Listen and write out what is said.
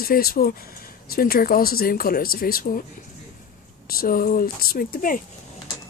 The facebow. Spin track also the same color as the facebow. So let's make the bay.